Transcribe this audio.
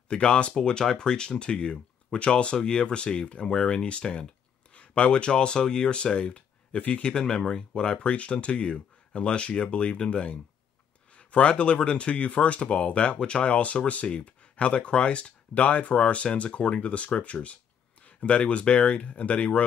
The gospel which I preached unto you, which also ye have received, and wherein ye stand, by which also ye are saved, if ye keep in memory what I preached unto you, unless ye have believed in vain. For I delivered unto you first of all that which I also received, how that Christ died for our sins according to the Scriptures, and that he was buried, and that he rose.